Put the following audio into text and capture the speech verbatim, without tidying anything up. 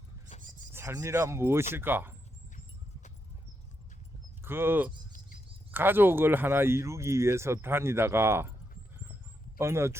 삶이란 무엇일까? 그 가족을 하나 이루기 위해서 다니다가 어느